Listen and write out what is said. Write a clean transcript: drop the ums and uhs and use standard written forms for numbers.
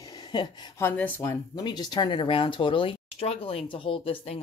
On this one, let me just turn it around totally. Struggling to hold this thing.